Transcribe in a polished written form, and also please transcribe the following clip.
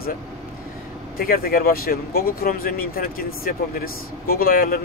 Teker teker başlayalım. Google Chrome üzerinde internet gezintisi yapabiliriz. Google ayarlarını